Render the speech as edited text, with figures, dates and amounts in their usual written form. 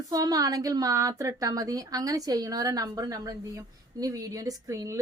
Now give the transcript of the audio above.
Form ആണെങ്കിൽ മാത്രം ഇട്ടാൽ മതി. അങ്ങനെ ചെയ്യണവരെ നമ്പർ നമ്മൾ എന്ത് ചെയ്യും, ഇനി വീഡിയോന്റെ സ്ക്രീനിൽ.